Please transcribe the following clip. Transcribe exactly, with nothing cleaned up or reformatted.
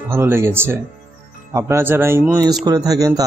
ভালো লেগেছে। আপনারা যারা ইমো ইউজ করে থাকেন।